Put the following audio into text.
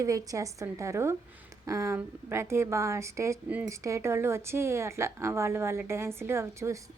Wait చేస్తుంటారు. ప్రతి state వాళ్ళు వచ్చి అట్లా వాళ్ళు వాళ్ళ డ్యాన్సులు అవి.